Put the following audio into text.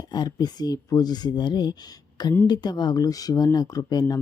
ಅರ್ಪಿಸಿ ಪೂಜಿಸಿದರೆ ಖಂಡಿತವಾಗಲೂ ಶಿವನ ಕೃಪೆ.